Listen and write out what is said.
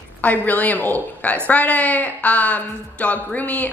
I really am old, guys. Friday, dog grooming.